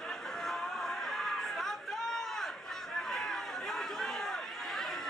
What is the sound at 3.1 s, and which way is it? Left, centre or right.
Chatter, centre.